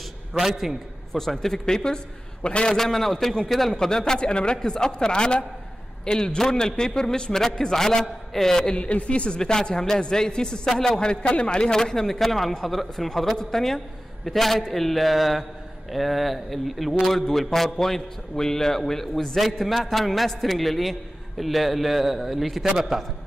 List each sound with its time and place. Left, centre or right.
0.3 s a man's voice: centre
1.1 s a man's voice: centre; by 2.7 s left
2.7 s a man's voice: centre
3.7 s a man's voice: centre
8.7 s speech: left
9.4 s a man's voice: centre
11.0 s speech: left
11.8 s a man's voice: centre